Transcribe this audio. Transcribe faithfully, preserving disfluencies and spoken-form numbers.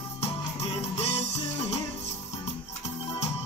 And dancing hips.